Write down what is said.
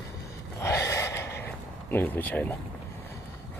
Ну і звичайно.